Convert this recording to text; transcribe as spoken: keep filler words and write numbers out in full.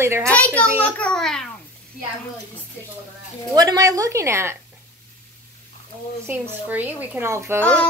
Take There has to be... a look around. Yeah, really, just take a look around. What am I looking at? Seems free. We can all vote.